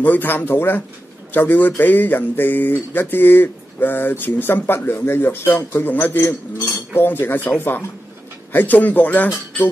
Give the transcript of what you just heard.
去探討咧，就你會俾人哋一啲存心不良嘅藥商，佢用一啲唔乾淨嘅手法喺中國咧都。